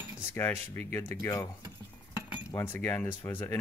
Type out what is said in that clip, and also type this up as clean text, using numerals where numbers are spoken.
This guy should be good to go. Once again, this was an